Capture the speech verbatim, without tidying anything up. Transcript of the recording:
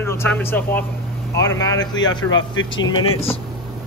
It'll time itself off automatically after about fifteen minutes.